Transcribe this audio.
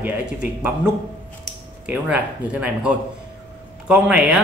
Dễ, chỉ việc bấm nút kéo ra như thế này mà thôi. Con này á.